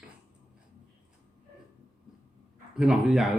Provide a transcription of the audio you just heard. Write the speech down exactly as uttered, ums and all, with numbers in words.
พี่น้องที่อยาก